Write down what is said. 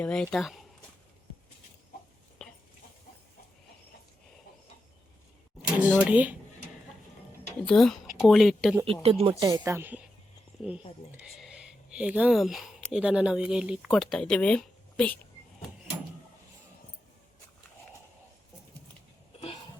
ಆಯಿತಾ? ಇಲ್ಲಿ ನೋಡಿ, ಇದು ಕೋಳಿ ಇಟ್ಟದ ಮೊಟ್ಟೆ ಆಯಿತಾ? ಈಗ ಇದನ್ನು ನಾವೀಗ ಇಲ್ಲಿ ಇಟ್ಕೊಡ್ತಾ ಇದ್ದೀವಿ.